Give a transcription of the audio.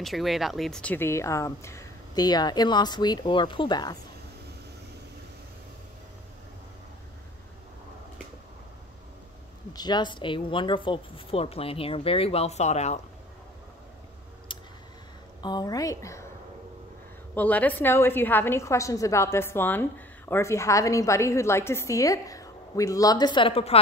Entryway that leads to the in-law suite or pool bath. Just a wonderful floor plan here, very well thought out. All right. Well, let us know if you have any questions about this one, or if you have anybody who'd like to see it. We'd love to set up a private